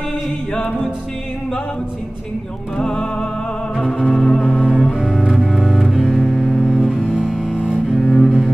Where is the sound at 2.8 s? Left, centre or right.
Centre.